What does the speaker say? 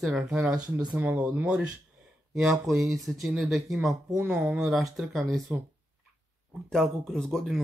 Na taj način da se malo odmoriš, iako i se čini da ih ima puno, ono, raštrkani su tako kroz godinu.